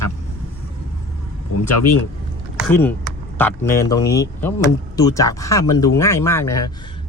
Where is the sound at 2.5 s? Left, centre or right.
Centre.